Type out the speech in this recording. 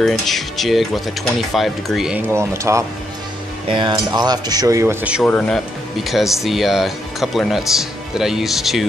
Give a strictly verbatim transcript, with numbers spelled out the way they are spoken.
Inch jig with a twenty-five degree angle on the top, and I'll have to show you with a shorter nut because the uh, coupler nuts that I used to